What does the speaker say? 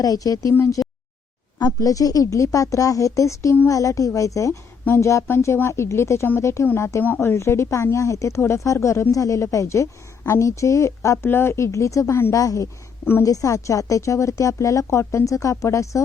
करायची आहे ती म्हणजे आपलं जे इडली पात्र आहे ते स्टीम व्हायला ठेवायचं आहे. म्हणजे आपण जेव्हा इडली त्याच्यामध्ये ठेवणार तेव्हा ऑलरेडी पाणी आहे ते थोडंफार गरम झालेलं पाहिजे. आणि जे आपलं इडलीचं भांडं आहे म्हणजे साचा, त्याच्यावरती आपल्याला कॉटनचं कापड असं.